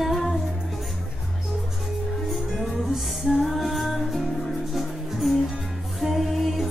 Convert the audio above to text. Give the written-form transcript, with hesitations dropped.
Though the sun, it fades.